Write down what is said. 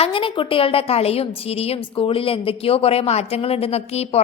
അങ്ങനെ കുട്ടികളുടെ കളിയും ചിരിയും സ്കൂളിൽ എന്തൊക്കെയോ കുറേ മാറ്റങ്ങളുണ്ടെന്നൊക്കെ ഈ